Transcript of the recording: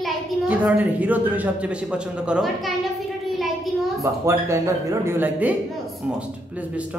কি ধরনের হিরো তুমি সবচেয়ে বেশি পছন্দ করো? What kind of hero do you like the most? বা what kind of hero do you like the most? Please be.